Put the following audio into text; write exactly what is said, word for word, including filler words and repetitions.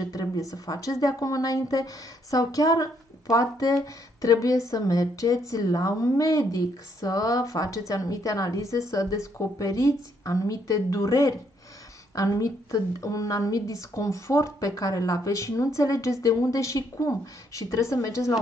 Trebuie să faceți de acum înainte sau chiar poate trebuie să mergeți la un medic, să faceți anumite analize, să descoperiți anumite dureri, anumit, un anumit disconfort pe care îl aveți și nu înțelegeți de unde și cum. Și trebuie să mergeți la